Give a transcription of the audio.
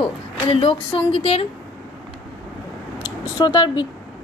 তাহলে লোকসঙ্গীতের শ্রোতার।